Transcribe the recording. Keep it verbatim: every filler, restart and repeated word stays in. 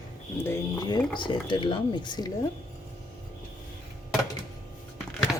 இந்த இஞ்சியை சேர்த்துடலாம் மிக்சியில்.